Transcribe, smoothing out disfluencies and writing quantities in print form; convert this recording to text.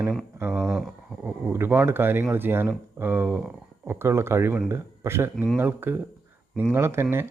ഒരുപാട് കാര്യങ്ങൾ ചെയ്യാനും ഒക്കെയുള്ള കഴിവുണ്ട്. പക്ഷെ നിങ്ങൾക്ക് നിങ്ങളെ തന്നെ.